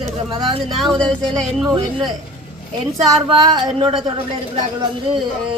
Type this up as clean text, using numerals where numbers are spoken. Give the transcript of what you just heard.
அதாவது நான் உதவி செய்யல, என் சார்பாக என்னோட தொடர்பில் இருக்கிறார்கள் வந்து.